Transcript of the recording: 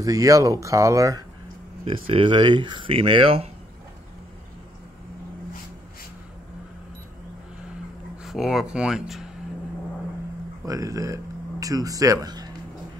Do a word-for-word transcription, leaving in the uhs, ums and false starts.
The yellow collar. This is a female. Four point, what is that? Two seven.